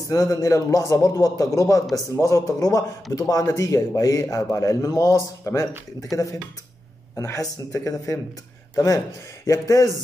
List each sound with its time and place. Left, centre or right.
0.1 s a man's voice: left
7.2 s a man's voice: left